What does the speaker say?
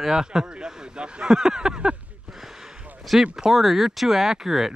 Yeah. Porter definitely ducked it. See, Porter, you're too accurate.